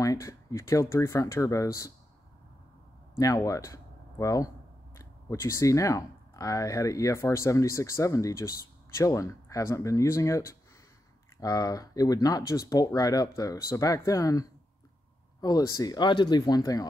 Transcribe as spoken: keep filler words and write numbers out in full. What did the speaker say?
Point, you've killed three front turbos. Now what? Well, what you see now, I had an E F R seventy-six seventy just chilling. Hasn't been using it. Uh, it would not just bolt right up though. So back then, oh, let's see. Oh, I did leave one thing off.